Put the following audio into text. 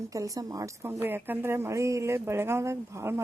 ಕೆಲಸ ಮಾಡಿಸ್ಕೊಂಡು, ಯಾಕಂದರೆ ಮಳೆ ಇಲ್ಲೇ ಬೆಳಗಾವ್ದಾಗ ಭಾಳ.